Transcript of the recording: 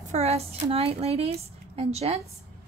For us tonight, ladies and gents.